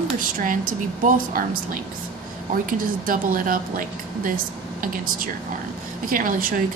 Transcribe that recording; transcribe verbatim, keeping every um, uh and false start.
Strand to be both arms length, or you can just double it up like this against your arm. I can't really show you.